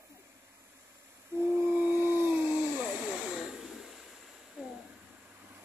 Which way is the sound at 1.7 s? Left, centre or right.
Right.